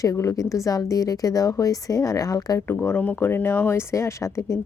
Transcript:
সেগুলো কিন্তু জাল দিয়ে রেখে দেওয়া হয়েছে, আর হালকা একটু গরমও করে নেওয়া হয়েছে। আর সাথে কিন্তু